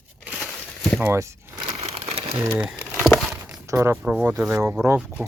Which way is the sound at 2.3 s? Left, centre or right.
Right.